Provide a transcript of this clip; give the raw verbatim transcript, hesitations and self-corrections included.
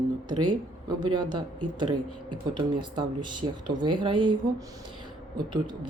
Три обряда і три. І потім я ставлю ще, хто виграє його. Отут.